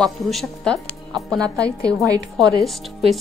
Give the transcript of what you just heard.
वापरू शकतात. आपण आता इथे व्हाईट फॉरेस्ट.